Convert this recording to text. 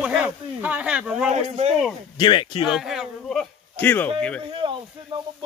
What happened? How it happened, Roy? What's the story? Get back, Kilo. Kilo, get back. I was sitting on my